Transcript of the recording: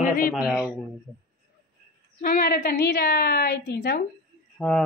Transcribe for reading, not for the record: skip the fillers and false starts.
તમારે આવવું હોય તો. અમારે તો નિરાયતી જાવ. હા.